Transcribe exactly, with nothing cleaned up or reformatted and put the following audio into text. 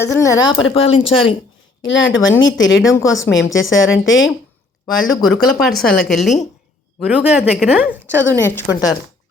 ప్రజలను ఎలా పరిపాలించాలి, ఇలాంటివన్నీ తెలియడం కోసం ఏం చేశారంటే వాళ్ళు గురుకుల పాఠశాలకు వెళ్ళి గురువుగారి దగ్గర చదువు నేర్చుకుంటారు.